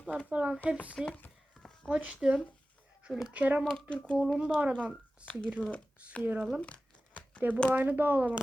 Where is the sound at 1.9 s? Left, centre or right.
Right.